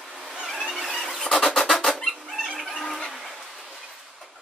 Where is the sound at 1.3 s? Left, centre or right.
Centre.